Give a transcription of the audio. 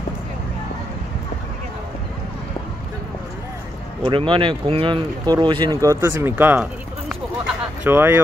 오랜만에 공연 보러 오시니까 어떻습니까? 좋아요.